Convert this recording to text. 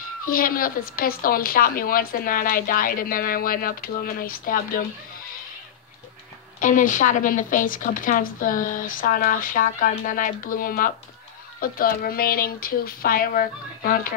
He hit me with his pistol and shot me once, and then I died, and then I went up to him and I stabbed him. And then shot him in the face a couple times with the sawn-off shotgun. Then I blew him up with the remaining two firework launcher.